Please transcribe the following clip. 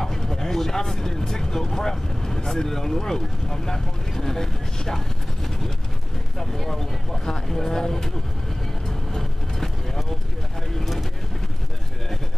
When I sit there and take no crap and sit it on the road. I'm not gonna leave it make the shop. Something wrong with a buck. Cotton Road. I don't care how you look at it.